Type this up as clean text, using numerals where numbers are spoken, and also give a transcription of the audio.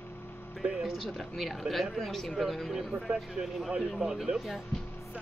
Esta es otra. Mira, otra vez como siempre con el móvil. Con el móvil, ya.